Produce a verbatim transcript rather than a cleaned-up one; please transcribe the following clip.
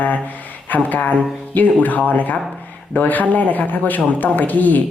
ทำการยื่นอุทธรณ์นะครับ โดยขั้นแรกนะครับท่านผู้ชมต้องไปที่